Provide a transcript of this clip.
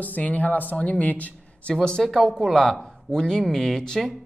Em relação ao limite. Se você calcular o limite